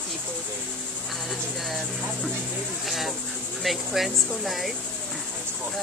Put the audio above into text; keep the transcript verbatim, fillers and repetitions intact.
People and um, um, make friends for life.